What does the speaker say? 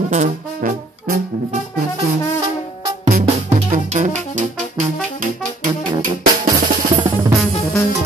(no speech)